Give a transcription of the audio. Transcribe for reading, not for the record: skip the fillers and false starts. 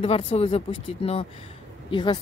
Дворцовый запустить, но их.